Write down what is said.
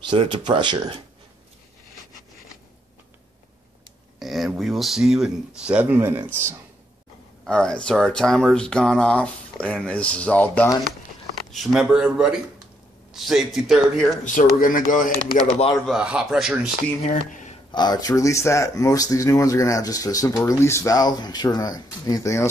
Set it to pressure. And we will see you in 7 minutes. Alright, so our timer's gone off and this is all done. Just remember, everybody, safety third here. So we're going to go ahead. We got a lot of hot pressure and steam here. To release that, most of these new ones are going to have just a simple release valve. Make sure not anything else.